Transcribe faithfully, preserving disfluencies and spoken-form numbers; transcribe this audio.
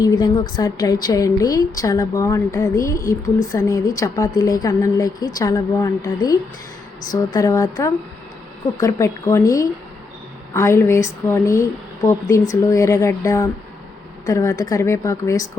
ఈ విధంగా ఒకసారి ట్రై చేయండి, చాలా బాగుంటుంది. ఈ పులుసు అనేది చపాతీలేకి అన్నంలోకి చాలా బాగుంటుంది. సో తర్వాత కుక్కర్ పెట్టుకొని ఆయిల్ వేసుకొని పోపు దినుసులు, ఎర్రగడ్డ, తర్వాత కరివేపాకు వేసుకో.